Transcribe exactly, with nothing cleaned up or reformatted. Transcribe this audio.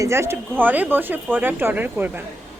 Just ঘরে বসে product order করবেন।